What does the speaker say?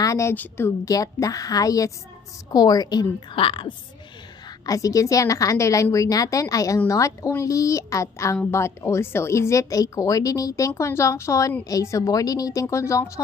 Managed to get the highest score in class. As you can see, ang naka-underline word natin ay ang not only at ang but also. Is it a coordinating conjunction, a subordinating conjunction,